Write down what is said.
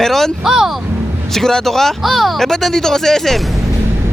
Meron? Oo. Sigurado ka? Oo. Eh, ba't nandito ka sa SM?